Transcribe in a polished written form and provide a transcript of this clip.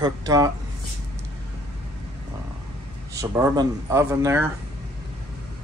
Cooktop, Suburban oven there.